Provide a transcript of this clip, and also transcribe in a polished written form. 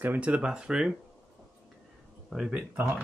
Go into the bathroom. Very bit dark.